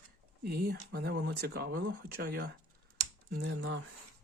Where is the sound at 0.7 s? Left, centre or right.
Right.